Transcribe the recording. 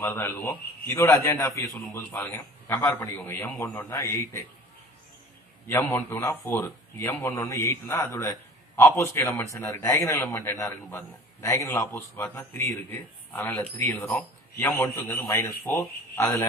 மாதிரி தான் எழுதுவோம். இதோட அட்ஜாயிண்ட் ஆஃப் ஏ சொல்லும்போது பாருங்க, கம்பேர் பண்ணிக்கோங்க. M11னா 8, M12னா 4. M11 8னா அதோட ஆப்போசிட் எலமெண்ட்ஸ் என்ன இருக்கு, டயகனல் எலமெண்ட் என்ன இருக்குன்னு பாருங்க. டயகனல் ஆப்போசிட் பார்த்தா 3 இருக்கு, அதனால 3 எழுதுறோம். M12ங்கிறது -4, அதுல.